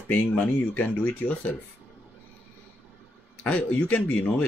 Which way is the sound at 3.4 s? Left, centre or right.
Left.